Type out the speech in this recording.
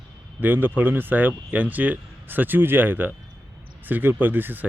देवेंद्र फडणवीस साहेब यांचे सचिव जे आहेत श्रीकर परदेशी साहेब.